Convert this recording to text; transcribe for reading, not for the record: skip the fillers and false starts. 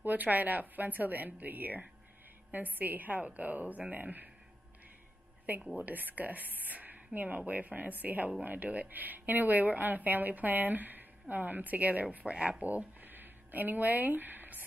We'll try it out until the end of the year and see how it goes, and then I think we'll discuss, me and my boyfriend, and see how we want to do it. Anyway, we're on a family plan together for Apple anyway.